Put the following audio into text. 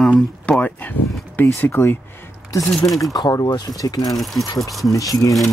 But basically, this has been a good car to us. We've taken it on a few trips to Michigan and